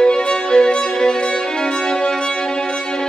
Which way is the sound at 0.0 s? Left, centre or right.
Left.